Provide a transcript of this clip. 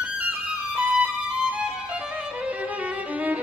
(no speech)